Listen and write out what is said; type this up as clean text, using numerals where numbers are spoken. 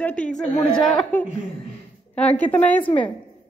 ठीक से मुड़ जा। हाँ कितना है इसमें?